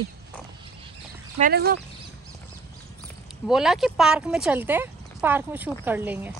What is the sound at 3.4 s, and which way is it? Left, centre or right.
Speech, centre.